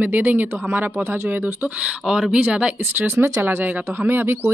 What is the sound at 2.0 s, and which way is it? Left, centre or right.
Speech, centre.